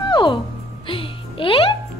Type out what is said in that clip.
¿Eh?